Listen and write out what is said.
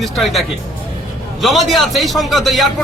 মিনিস্টারই দেখে জমা দিয়ে আছে এই সংক্রান্ত এয়ারপোর্ট।